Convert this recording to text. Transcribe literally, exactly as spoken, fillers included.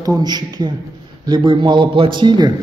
Картонщики. Либо им мало платили.